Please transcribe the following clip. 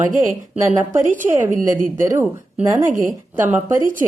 ತಮಗೆ ನನ್ನ ಪರಿಚಯವಿಲ್ಲದಿದ್ದರೂ ನನಗೆ ತಮ್ಮ ಪರಿಚಯ.